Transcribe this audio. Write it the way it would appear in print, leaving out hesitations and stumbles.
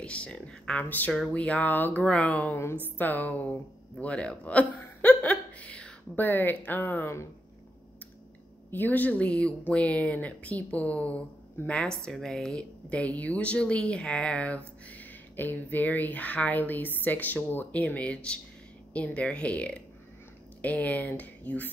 I'm sure we all grown, so whatever. But usually when people masturbate, they usually have a very highly sexual image in their head, and you